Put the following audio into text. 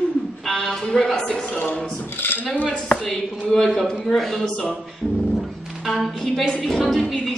And we wrote about 6 songs. And then we went to sleep and we woke up and we wrote another song. And he basically handed me these